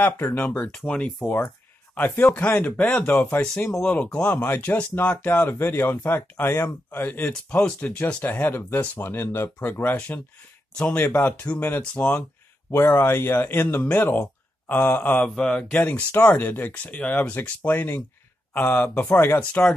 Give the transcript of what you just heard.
Chapter number 24. I feel kind of bad, though, if I seem a little glum. I just knocked out a video. In fact, it's posted just ahead of this one in the progression. It's only about 2 minutes long, where I, in the middle of getting started, I was explaining before I got started.